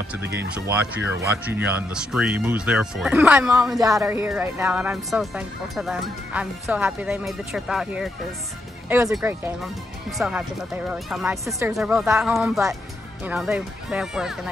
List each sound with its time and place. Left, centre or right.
0.2 s speech: right
0.6 s speech: centre